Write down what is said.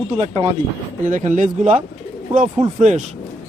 পুতুল একটা মাদি। এই যে দেখেন লেজগুলা পুরো ফুল ফ্রেশ।